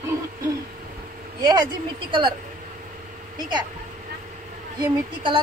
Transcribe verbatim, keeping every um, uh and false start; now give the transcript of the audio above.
ये है जी मिट्टी कलर, ठीक है, ये मिट्टी कलर।